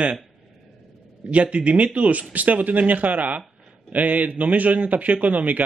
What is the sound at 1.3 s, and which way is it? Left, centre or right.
A man's voice, right.